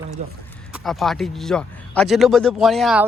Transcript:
જો આ ફાટી ગયું. જો આ જેટલું બધું પાણી આ.